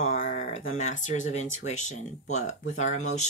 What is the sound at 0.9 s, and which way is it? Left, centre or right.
Speech, left.